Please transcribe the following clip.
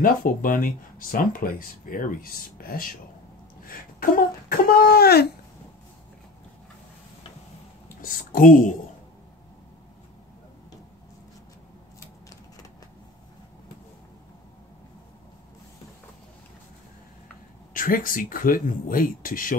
Knuffle Bunny someplace very special. Come on, come on! School. Trixie couldn't wait to show